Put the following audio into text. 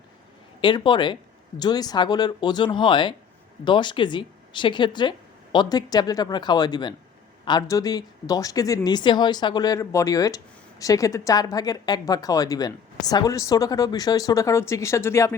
এরপরে যদি ছাগলের ওজন হয় 10 কেজি, সেক্ষেত্রে অর্ধেক ট্যাবলেট আপনারা খাওয়াই দিবেন। আর যদি 10 কেজির নিচে হয় ছাগলের বডি ওয়েট, সেক্ষেত্রে 4 ভাগের 1 ভাগ খাওয়াই দিবেন। ছাগলের ছোটোখাটো বিষয়, ছোটোখাটো চিকিৎসা যদি আপনি